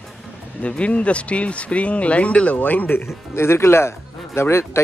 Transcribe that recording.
இந்த wind the steel spring line. விண்டில் wind இது இருக்குல்ல, இது அப்படியே.